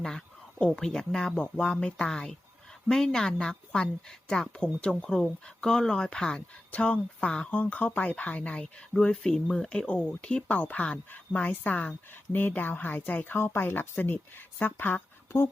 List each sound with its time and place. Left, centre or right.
0.6 s speech: centre; by 15.4 s left